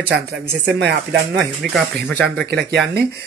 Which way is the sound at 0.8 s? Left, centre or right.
Right.